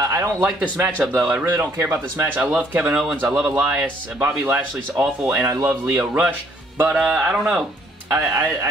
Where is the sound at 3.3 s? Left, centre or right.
Centre.